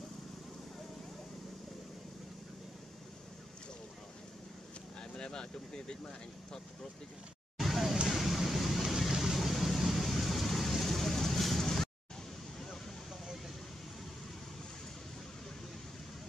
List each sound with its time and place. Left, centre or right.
5.1 s speech: left
7.5 s vehicle: centre